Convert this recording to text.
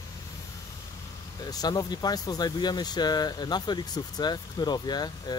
Szanowni Państwo, znajdujemy się na Feliksówce w Knurowie.